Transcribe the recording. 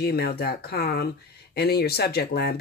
gmail.com. And in your subject line,